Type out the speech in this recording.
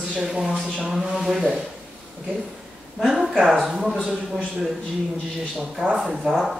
Você chega com lança-chamas não é uma boa ideia, ok? Mas no caso de uma pessoa de indigestão kapha e vata,